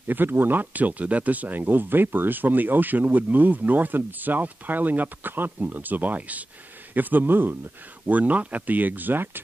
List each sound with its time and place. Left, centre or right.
0.1 s speech: right